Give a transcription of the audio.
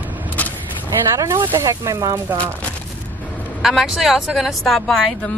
And I don't know what the heck my mom got. I'm actually also gonna stop by the